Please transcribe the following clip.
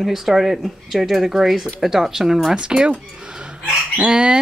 Who started JoJo the Gray's Adoption and Rescue. And